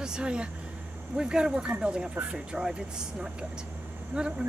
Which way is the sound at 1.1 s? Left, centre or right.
Centre.